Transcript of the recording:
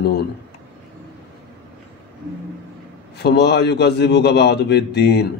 फमा युकज़्ज़िबुका बाद बिद्दीन।